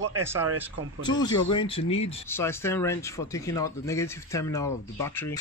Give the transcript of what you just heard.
SRS components. Tools you're going to need: size 10 wrench for taking out the negative terminal of the battery,